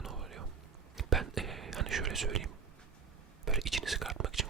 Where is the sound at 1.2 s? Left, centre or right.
Right.